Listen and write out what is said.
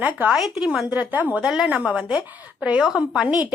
காயத்ரி மந்திரத்தை முதல்ல நம்ம வந்து பிரயோகம் பண்ணிட்டு.